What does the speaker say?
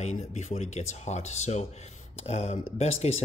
Before it gets hot. So best case